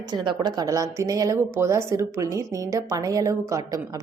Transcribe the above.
சின்னதாக கூட காட்டலாம். திணையளவு போதா சிறு புல்நீர் நீண்ட பனையளவு காட்டும்.